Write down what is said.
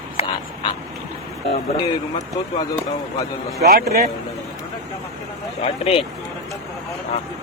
रुमात तोच वाजवता वाजवत. शॉर्ट रे, शॉर्ट रे. हा.